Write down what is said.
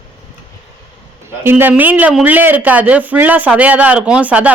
இந்த மீனில் முள்ளே இருக்காது, ஃபுல்லாக சதையாக தான் இருக்கும். சதை.